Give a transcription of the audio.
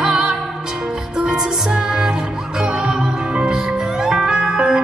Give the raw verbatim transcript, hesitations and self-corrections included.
Heart, though it's a sad call.